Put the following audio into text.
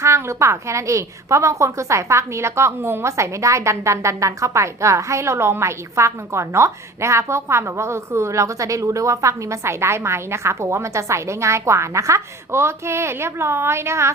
างหรือเปล่าแค่นั้นเอง เพราะบางคนคือใส่ฟากนี้แล้วก็งงว่าใส่ไม่ได้ดันดันดันดันเข้าไปให้เราลองใหม่อีกฟากหนึ่งก่อนเนาะนะคะ เพื่อความแบบว่าเออคือเราก็จะได้รู้ด้วยว่าฟากนี้มันใส่ได้ไหมนะคะเพราะว่ามันจะใส่ได้ง่ายกว่านะคะ โอเค เรียบร้อยนะคะ